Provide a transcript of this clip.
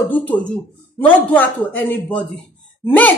Do to you, no do am to anybody. May.